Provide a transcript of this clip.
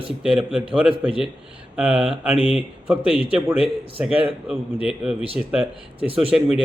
मानसिक तयारी आपल्याला ठेवायलाच पाहिजे. आणि फक्त याच्यापुढे सगळ्या म्हणजे विशेषतः ते सोशल मीडिया.